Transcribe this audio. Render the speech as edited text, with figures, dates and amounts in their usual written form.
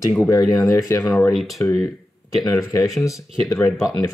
dingleberry down there if you haven't already to get notifications. Hit the red button if